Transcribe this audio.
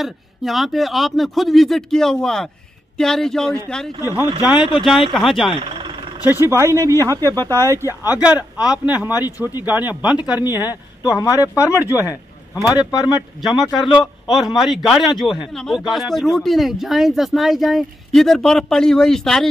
यहाँ पे आपने खुद विजिट किया हुआ है, त्यारे जाओ, इस त्यारे जाओ। कि हम जाएं तो जाएं, कहाँ जाएं। शशि भाई ने भी यहाँ पे बताया कि अगर आपने हमारी छोटी गाड़ियां बंद करनी है तो हमारे परमिट जो है, हमारे परमिट जमा कर लो और हमारी गाड़ियां जो हैं वो गाड़ियां कोई रूट ही नहीं, जाएं जसनाई जाएं, इधर बर्फ पड़ी हुई, इस तारे।